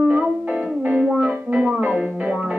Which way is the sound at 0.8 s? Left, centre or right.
Centre.